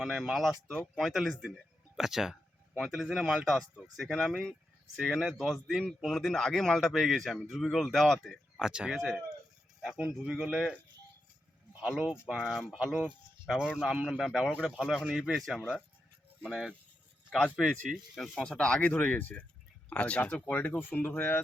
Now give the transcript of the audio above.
মানে মাল আসতো 45 দিনে। আচ্ছা। 45 দিনে মালটা আসতো, সেখানে 10 দিন 15 দিন আগে মালটা পেয়ে গেছি আমি ধ্রুবিগোল্ড দেওয়াতে। আচ্ছা। ঠিক আছে, এখন ধ্রুবিগোলে ভালো ভালো ব্যবহার আমরা ব্যবহার করে ভালো এখন ইয়ে পেয়েছি আমরা, মানে কাজ পেয়েছি, কারণ শশাটা আগেই ধরে গেছে। আর গাছের কোয়ালিটি খুব সুন্দর হয়ে।